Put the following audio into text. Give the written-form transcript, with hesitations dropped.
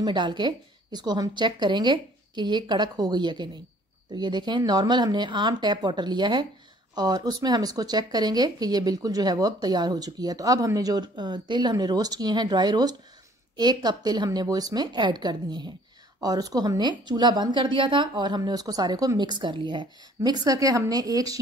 में डाल के इसको हम चेक करेंगे कि ये कड़क हो गई है कि नहीं। तो ये देखें, नॉर्मल हमने आम टैप वाटर लिया है और उसमें हम इसको चेक करेंगे कि ये बिल्कुल जो है वो अब तैयार हो चुकी है। तो अब हमने जो तिल हमने रोस्ट किए हैं, dry roast, 1 cup तिल हमने वो इसमें ऐड कर दिए हैं और उसको हमने चूल्हा बंद कर दिया था और हमने उसको सारे को मिक्स कर लिया है। मिक्स करके हमने एक